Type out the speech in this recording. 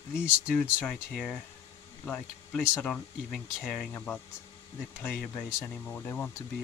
These dudes right here, like, Blizzard aren't even caring about the player base anymore. They want to be